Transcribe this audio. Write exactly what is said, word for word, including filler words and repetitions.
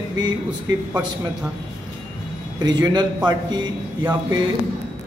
भी उसके पक्ष में था। रीजनल पार्टी यहाँ पे।